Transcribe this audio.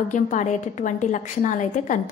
ఆరోగ్యం పాడేటటువంటి లక్షణాలు అయితే కనిపిస్తాయి.